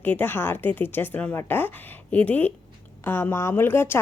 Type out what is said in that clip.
అయితే హారతి అయితే ఇచ్చేస్తున్నాం అనమాట. ఇది మామూలుగా.